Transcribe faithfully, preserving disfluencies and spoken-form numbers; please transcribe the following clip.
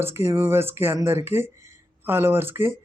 వ్యూవర్స్కి, అందరికీ, ఫాలోవర్స్కి.